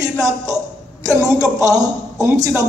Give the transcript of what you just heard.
Na to kanu ka pa ong chinam.